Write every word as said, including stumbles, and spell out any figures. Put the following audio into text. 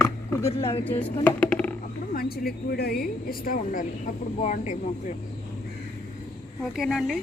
కుదురులాగా చేసుకొని అప్పుడు మంచి లిక్విడ్ అయ్యి ఇస్తూ ఉండాలి. అప్పుడు బాగుంటాయి మొక్కలు. ఓకేనండి.